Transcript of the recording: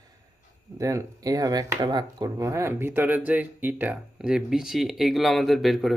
দেন এইভাবে একটা ভাগ করব। হ্যাঁ, ভিতরের যে ইটা, যে বিচি, এইগুলো আমাদের বের করে।